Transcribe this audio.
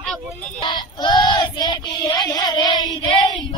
ओ सेठी।